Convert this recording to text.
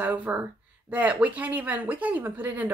Over that we can't even put it into